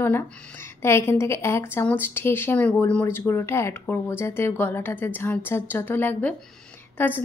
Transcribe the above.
না, তাই এখান থেকে এক চামচ ঠেসে আমি গোলমরিচ গুঁড়োটা অ্যাড করব, যাতে গলাটাতে ঝাঁঝ ঝাঁঝ যত লাগবে তার।